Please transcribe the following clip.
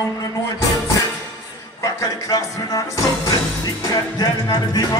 No know it. Back of the class, we not the subject. Big cat girl in the big.